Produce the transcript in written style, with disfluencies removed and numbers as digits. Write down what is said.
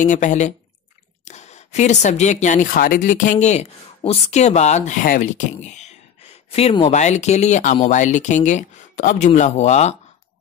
पहले, फिर सब्जेक्ट यानी खालिद लिखेंगे, उसके बाद हैव लिखेंगे, फिर मोबाइल के लिए अ मोबाइल लिखेंगे। तो अब जुमला हुआ।